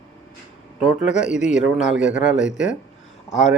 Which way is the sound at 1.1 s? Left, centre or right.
Left.